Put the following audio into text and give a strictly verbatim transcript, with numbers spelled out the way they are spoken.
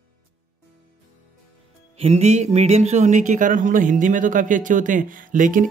Hindi medium से होने के कारण हम लोग हिंदी में तो काफ़ी अच्छे होते हैं, लेकिन।